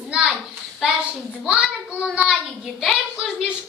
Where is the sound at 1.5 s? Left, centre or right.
Centre.